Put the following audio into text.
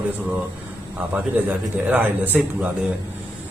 လဲဆိုတော့ ဘာဖြစ်တယ်ညာဖြစ်တယ် အဲ့ဒါတွေလည်းစိတ်ပူတာနဲ့။